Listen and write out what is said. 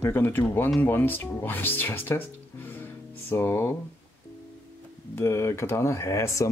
We're gonna do one stress test. So the katana has some